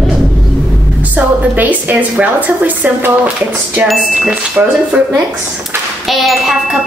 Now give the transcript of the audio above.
So the base is relatively simple. It's just this frozen fruit mix and half cup.